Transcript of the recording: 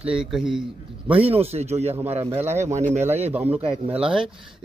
पिछले कई महीनों से जो ये हमारा मेला है, वानी मेला, ये बामनों का एक मेला है।